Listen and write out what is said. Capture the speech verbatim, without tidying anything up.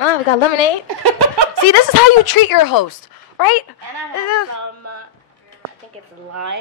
Oh, we got lemonade. See, this is how you treat your host, right? And I have some, uh, I think it's lime.